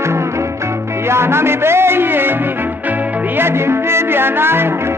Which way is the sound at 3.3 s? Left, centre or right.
Right.